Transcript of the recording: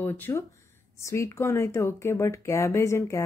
Sweet corn అయితే okay, but cabbage and.